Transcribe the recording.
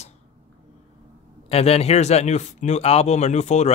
And then here's that new album or new folder.